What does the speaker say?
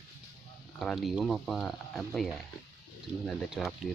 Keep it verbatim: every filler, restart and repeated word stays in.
Caladium apa apa ya, cuman ada corak biru.